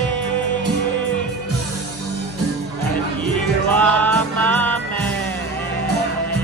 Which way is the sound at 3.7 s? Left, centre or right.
Centre.